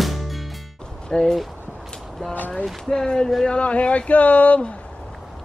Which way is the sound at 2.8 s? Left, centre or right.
Centre.